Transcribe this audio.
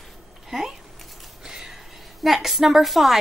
Okay. Next, number 5.